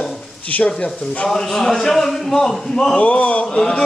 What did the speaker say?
Tişört yaptırmış. Açamadım mal. Mal. Oo, önü.